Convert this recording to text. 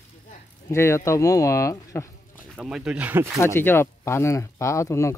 Ntshe yuav tau muab uas dab tsi coj los pav no, pav ob tug no.